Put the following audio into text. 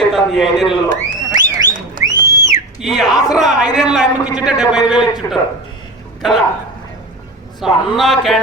అవుతుంది ఈ 5 ఏళ్లలో. ఈ ఆసరా 5 ఏళ్ళ ఆయనకి ఇచ్చింటే 75,000 ఇచ్చింటారు కదా. సో అన్నా.